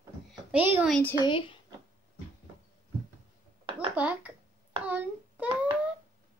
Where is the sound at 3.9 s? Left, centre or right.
Centre.